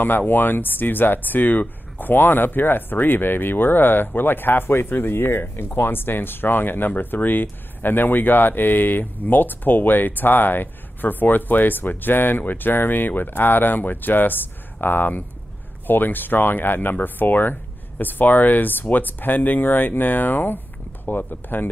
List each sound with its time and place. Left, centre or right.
0.3 s speech: left
4.8 s speech: left